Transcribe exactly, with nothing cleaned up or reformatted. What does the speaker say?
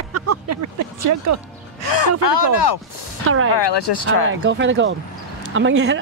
Everything. Go, go for the gold. Oh, no. All right. All right, let's just try. All right, go for the gold. I'm gonna get.